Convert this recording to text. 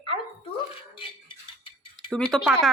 আর একটু। তুমি তো পাকা।